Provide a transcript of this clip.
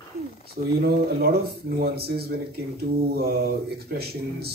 So, you know, a lot of nuances when it came to expressions.